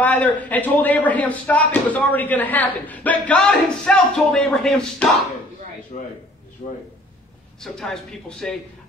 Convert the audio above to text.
By there and told Abraham, stop, it was already going to happen. But God himself told Abraham, stop. That's right. That's right. Sometimes people say,